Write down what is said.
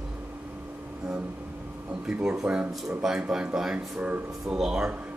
And people were playing sort of bang, bang, bang for a full hour.